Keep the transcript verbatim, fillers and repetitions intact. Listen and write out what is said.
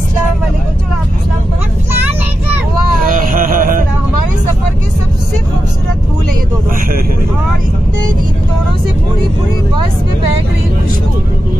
अस्सलाम वालेकुम। चलो आप इस्लाम। हमारे सफर के सबसे खूबसूरत फूल है ये दोनों, और इतने इन दोनों से पूरी पूरी बस में बहक रही खुशबू।